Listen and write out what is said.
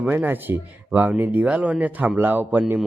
સમયના છે. વાવની દિવાલો અને થાંભલાઓ પરની.